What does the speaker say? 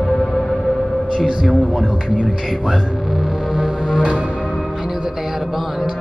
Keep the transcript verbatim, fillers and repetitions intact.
She's the only one he'll communicate with. I knew that they had a bond.